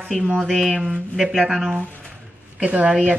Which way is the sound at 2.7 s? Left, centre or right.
Right.